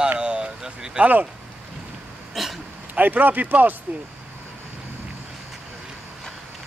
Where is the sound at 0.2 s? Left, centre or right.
Centre.